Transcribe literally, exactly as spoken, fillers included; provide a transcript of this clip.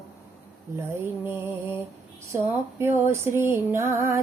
લઈને સોંપ્યો શ્રીનાથ.